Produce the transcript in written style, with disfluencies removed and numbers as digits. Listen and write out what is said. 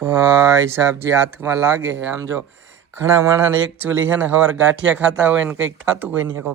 ભાઈ સાહેબ, જે હાથમાં લાગે છે, આમ જો ઘણા માણસને એકચ્યુઅલી છે ને સવારે ગાંઠિયા ખાતા હોય ને કંઈક થતું હોય ને.